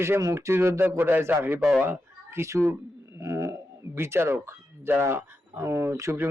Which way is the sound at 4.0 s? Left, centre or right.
Right.